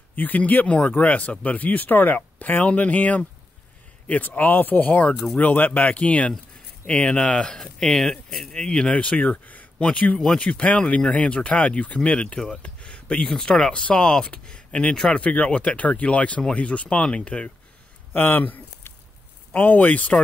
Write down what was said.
You can get more aggressive, but if you start out pounding him, it's awful hard to reel that back in. And you know, so once you've pounded him, your hands are tied, you've committed to it. But you can start out soft and then try to figure out what that turkey likes and what he's responding to. Always start